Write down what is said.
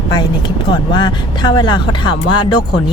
ไปในคลิปก่อนว่า ถ้าเวลาเขาถามว่าโดโค